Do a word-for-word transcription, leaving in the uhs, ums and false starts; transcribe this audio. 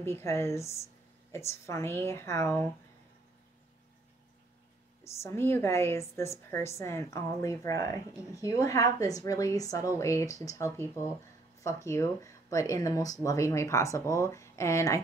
Because it's funny how some of you guys, this person, oh, Libra, you have this really subtle way to tell people, fuck you, but in the most loving way possible. And I